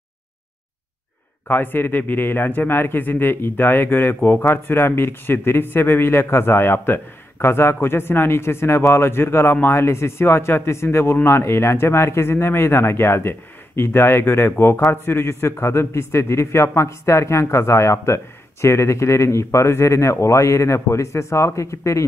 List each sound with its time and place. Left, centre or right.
1.5 s a man's voice: left